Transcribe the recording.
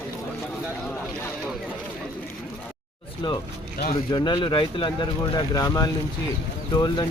లో ఇప్పుడు జొన్నలు రైతులందరూ కూడా గ్రామాల నుంచి తోలడం.